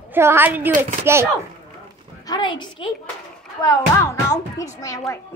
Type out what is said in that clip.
So how did you escape? So, how did I escape? Well, I don't know. He just ran away.